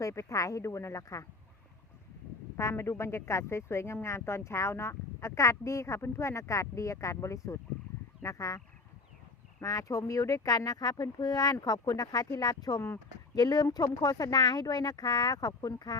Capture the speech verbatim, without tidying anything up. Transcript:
เคยไปถ่ายให้ดูนั่นแหละค่ะ พามาดูบรรยากาศสวยๆงามๆตอนเช้าเนาะอากาศดีค่ะเพื่อนๆอากาศดีอากาศบริสุทธิ์นะคะ มาชมวิวด้วยกันนะคะ เพื่อนๆขอบคุณนะคะที่รับชม อย่าลืมชมโฆษณาให้ด้วยนะคะ ขอบคุณค่ะ